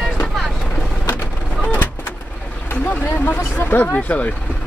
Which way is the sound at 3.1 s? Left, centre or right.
Left.